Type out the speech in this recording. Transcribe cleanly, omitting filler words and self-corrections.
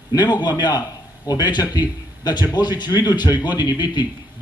Ne mogu vam ja obećati da će Božić u idućoj godini biti.